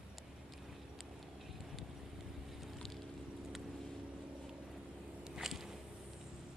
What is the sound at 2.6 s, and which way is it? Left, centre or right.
Boat, centre.